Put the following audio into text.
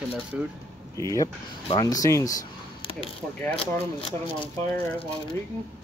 Their food. Yep, behind the scenes. Yeah, pour gas on them and set them on fire while they're eating.